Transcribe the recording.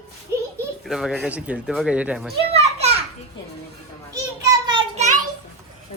इकडे बघा कशी खेळते बघा हे टायमात.